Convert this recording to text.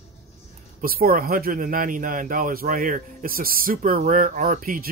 Was for $199 right here. It's a super rare RPG.